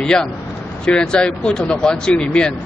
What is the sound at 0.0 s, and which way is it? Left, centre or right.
Speech, centre.